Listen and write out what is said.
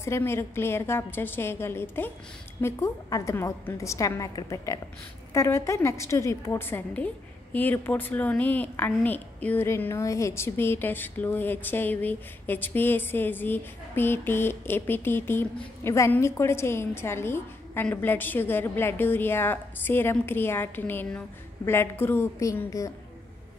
మీరు క్లియర్గా అబ్జర్వ్ చేయగలిగితే మీకు అర్థమవుతుంది స్టెమ్ ఎక్కడ పెట్టారు. తర్వాత నెక్స్ట్ రిపోర్ట్స్ అండి. ఈ రిపోర్ట్స్లోని అన్ని యూరిన్, హెచ్బి టెస్ట్లు, HIV, హెచ్బిఎస్ఏజీ, PT, APTT ఇవన్నీ కూడా చేయించాలి. And blood sugar, blood urea, serum creatinine, blood grouping.